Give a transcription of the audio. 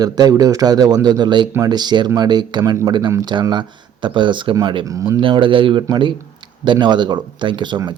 ಇರುತ್ತೆ. ವಿಡಿಯೋ ಇಷ್ಟ ಆದರೆ ಒಂದೊಂದು ಲೈಕ್ ಮಾಡಿ, ಶೇರ್ ಮಾಡಿ, ಕಮೆಂಟ್ ಮಾಡಿ, ನಮ್ಮ ಚಾನಲ್ನ ತಪ್ಪದೆ ಸಬ್ಸ್ಕ್ರೈಬ್ ಮಾಡಿ. ಮುಂದಿನ ವಿಡಿಯೋಗಾಗಿ ವೇಟ್ ಮಾಡಿ. ಧನ್ಯವಾದಗಳು. Thank you so much.